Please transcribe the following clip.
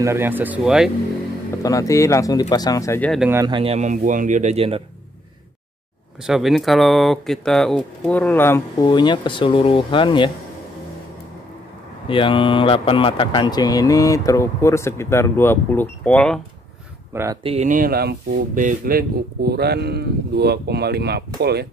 Yang sesuai, atau nanti langsung dipasang saja dengan hanya membuang dioda zener. Sob, ini kalau kita ukur lampunya keseluruhan ya, yang 8 mata kancing ini terukur sekitar 20 volt. Berarti ini lampu backlight ukuran 2,5 volt ya.